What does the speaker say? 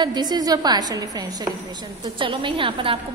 This is your partial differential equation. तो चलो मैं यहाँ पर आपको